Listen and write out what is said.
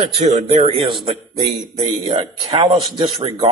There is the callous disregard.